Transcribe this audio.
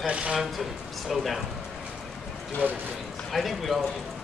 Had time to slow down, do other things. I think we all do.